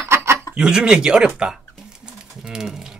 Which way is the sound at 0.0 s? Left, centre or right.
Right.